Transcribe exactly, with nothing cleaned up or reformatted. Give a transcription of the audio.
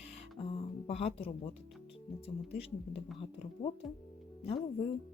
Багато роботи тут. На цьому тижні буде багато роботи, але ви.